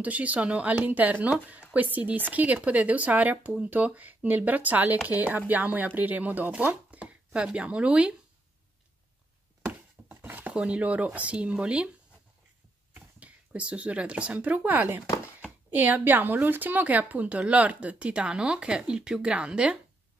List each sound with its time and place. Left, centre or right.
0.0 s speech: centre
9.7 s a sound: right
10.5 s a woman's voice: centre
12.9 s a woman's voice: centre